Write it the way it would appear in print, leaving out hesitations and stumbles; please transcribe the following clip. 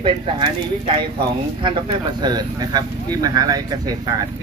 เป็นสถานีวิจัยของท่านดรประเสริฐนะครับ ที่มหาลัยเกษตรศาสตร์